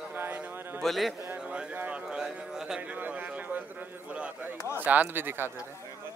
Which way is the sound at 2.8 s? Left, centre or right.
Right.